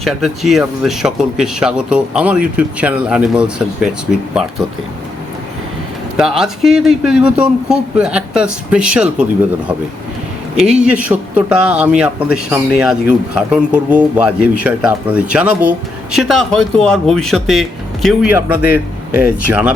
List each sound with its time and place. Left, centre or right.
0.0 s speech: centre
6.1 s speech: centre
10.7 s speech: centre